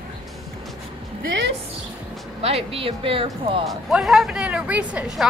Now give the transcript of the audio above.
This might be a bear paw. What happened in a recent shop?